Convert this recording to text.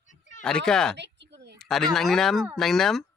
Arika. Ari nang·ni nam, nang·ni nam?